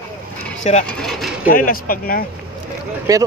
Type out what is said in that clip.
Sira. Ay, laspag na. Pero